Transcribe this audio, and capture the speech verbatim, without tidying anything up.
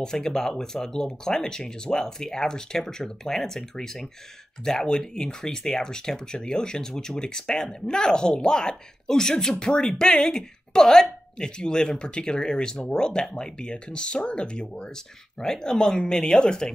Think about with uh, global climate change as well. If the average temperature of the planet's increasing, that would increase the average temperature of the oceans, which would expand them. Not a whole lot. Oceans are pretty big, but if you live in particular areas in the world, that might be a concern of yours, right? Among many other things.